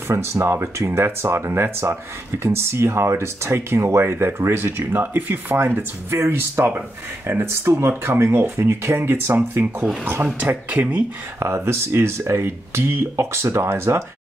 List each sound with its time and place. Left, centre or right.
0.1 s speech: right
11.3 s speech: right